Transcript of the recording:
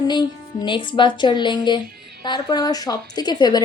নেই, নেক্সট বাস চড় লেঙ্গে। তারপর আমার সব থেকে ফেভারিট।